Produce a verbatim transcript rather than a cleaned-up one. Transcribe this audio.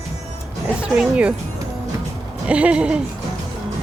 I swing you.